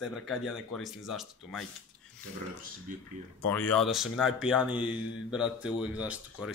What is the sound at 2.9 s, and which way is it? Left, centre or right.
Speech, right.